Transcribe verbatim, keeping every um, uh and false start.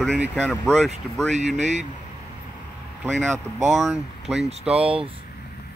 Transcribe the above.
Put any kind of brush debris you need. Clean out the barn, clean stalls.